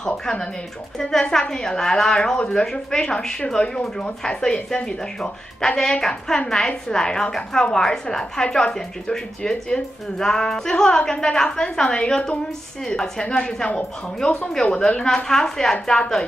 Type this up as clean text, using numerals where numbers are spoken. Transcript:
好看的那种。现在夏天也来了，然后我觉得是非常适合用这种彩色眼线笔的时候，大家也赶快买起来，然后赶快玩起来，拍照简直就是绝绝子啊！最后要跟大家分享的一个东西，前段时间我朋友送给我的 Anastasia 家的。